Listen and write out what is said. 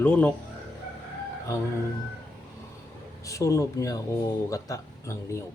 Lunok ang sunob niya o gata ng niyog.